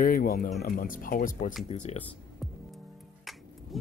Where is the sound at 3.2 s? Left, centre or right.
Centre.